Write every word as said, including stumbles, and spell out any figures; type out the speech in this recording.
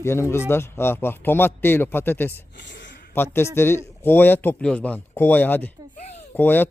Benim kızlar. Ha bak, tomat değil o, patates. Patatesleri kovaya topluyoruz bakın. Kovaya hadi. Kovaya.